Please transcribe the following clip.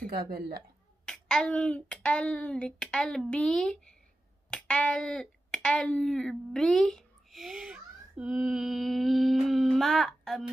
ስጋ በልዕ። ቀልቢ።